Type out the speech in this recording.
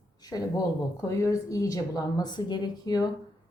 Şöyle bol bol koyuyoruz. İyice bulanması gerekiyor.